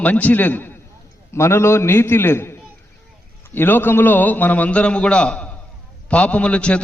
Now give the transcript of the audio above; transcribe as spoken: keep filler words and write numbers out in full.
మంచి లేదు, మనలో నీతి లేదు. ఈ లోకములో మనమందరము కూడా పాపముల చేత.